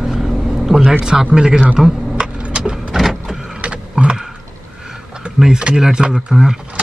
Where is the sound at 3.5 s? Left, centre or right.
Right.